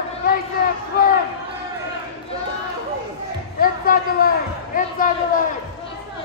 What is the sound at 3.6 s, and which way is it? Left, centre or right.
Basketball bounce, left.